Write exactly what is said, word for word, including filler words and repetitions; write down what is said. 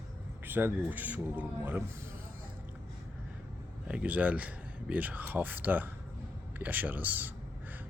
Güzel bir uçuş olur umarım. Ve güzel bir hafta yaşarız.